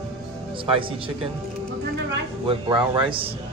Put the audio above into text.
Spicy chicken What kind of rice? With brown rice.